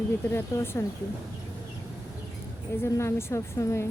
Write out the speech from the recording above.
ভিতরে এত অশান্তি। এই জন্য আমি সবসময়।